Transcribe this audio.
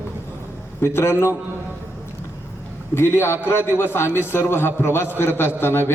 मित्रांनो, गेली 11 दिवस आम्ही सर्व हा प्रवास करत असताना.